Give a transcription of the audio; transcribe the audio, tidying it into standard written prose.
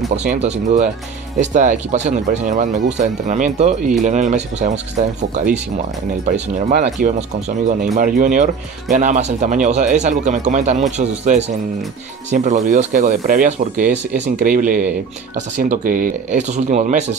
100%, sin duda esta equipación del Paris Saint-Germain me gusta de entrenamiento y Lionel Messi pues sabemos que está enfocadísimo en el Paris Saint-Germain. Aquí vemos con su amigo Neymar Jr. Vean nada más el tamaño, o sea, es algo que me comentan muchos de ustedes en siempre los videos que hago de previas, porque es increíble, hasta siento que estos últimos meses.